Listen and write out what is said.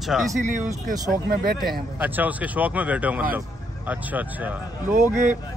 इसीलिए उसके शौक में बैठे हैं। अच्छा, उसके शौक में बैठे हो मतलब। अच्छा। लोग।